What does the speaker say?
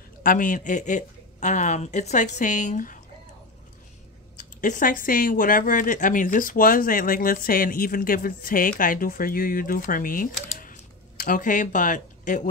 I mean, it's like saying whatever it is. I mean, this was a, like, let's say an even give and take. I do for you, you do for me. Okay, but it